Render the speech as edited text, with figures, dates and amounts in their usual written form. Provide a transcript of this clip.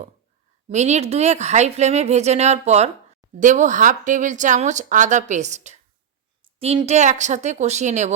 Minute দুয়েক high ফ্লেমে ভেজে নেওয়ার পর দেব হাফ টেবিল চামচ আদা পেস্ট। তিনটে একসাথে কষিয়ে নেব।